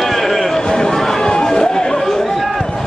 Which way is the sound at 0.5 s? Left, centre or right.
Centre.